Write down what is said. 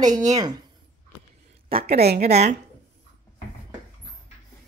Đi nha. Tắt cái đèn cái đã.